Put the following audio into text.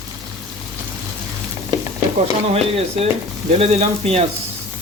কষানো হয়ে গেছে, ঢেলে দিলাম পেঁয়াজ।